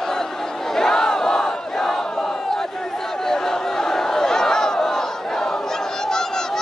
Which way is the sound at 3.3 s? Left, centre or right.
Centre.